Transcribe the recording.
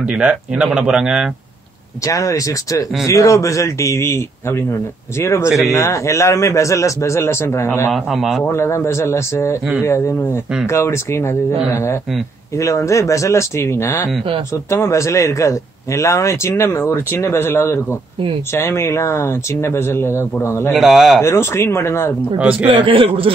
20ல என்ன பண்ண போறாங்க? January 6 zero Besel TV அப்படின்னு ஒண்ணு. ஜீரோ பெசல்னா எல்லாருமே பெசல்லெஸ் பெசல்லெஸ்ன்றாங்க. ஆமா. போன்ல தான் பெசல்லெஸ் இது அதுன்னு கர்வ்டு ஸ்கிரீன் அது இதுன்றாங்க. இதுல வந்து பெசல்லெஸ் டிவினா சுத்தமா பெசலே இருக்காது. எல்லாமே ஒரு சின்ன பெசலாவது இருக்கும். ஷைமிலாம் சின்ன பெசல் ஏதாவது போடுவாங்கல்ல, வெறும் ஸ்கிரீன் மட்டும் தான் இருக்கும். டிஸ்ப்ளே கையில கொடுத்துருவாங்க.